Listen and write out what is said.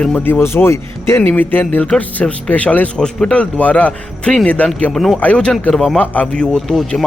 જન્મદિવસ હોય તે નિમિત્તે નીલકંઠ સ્પેશિયાલિસ્ટ હોસ્પિટલ દ્વારા ફ્રી નિદાન કેમ્પનું આયોજન કરવામાં આવ્યું હતું, જેમાં.